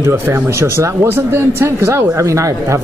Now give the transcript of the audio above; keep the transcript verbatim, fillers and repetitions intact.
Into a family show. So that wasn't the intent, because I, I mean, I have.